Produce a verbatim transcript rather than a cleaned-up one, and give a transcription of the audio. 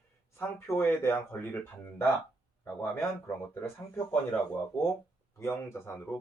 상표에 대한 권리를 받는다 라고 하면 그런 것들을 상표권이라고 하고 무형자산으로.